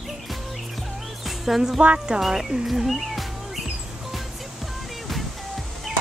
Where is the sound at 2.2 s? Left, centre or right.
Centre.